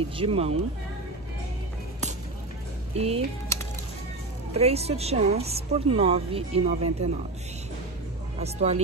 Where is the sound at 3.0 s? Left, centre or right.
Centre.